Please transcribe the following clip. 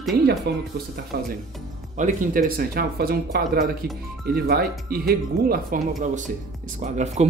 Entende a forma que você está fazendo. Olha que interessante. Ah, vou fazer um quadrado aqui. Ele vai e regula a forma para você. Esse quadrado ficou